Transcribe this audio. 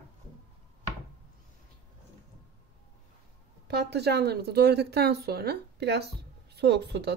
Patlıcanlarımızı doğradıktan sonra biraz soğuk suda